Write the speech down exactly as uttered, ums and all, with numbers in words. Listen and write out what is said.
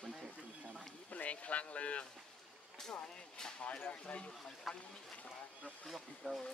ប្លែងខ្លាំងលើងហើយលើត្រីយុគមិនខាងនេះ។